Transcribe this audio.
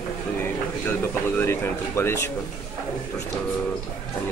И хотелось бы поблагодарить, наверное, болельщиков, то, что они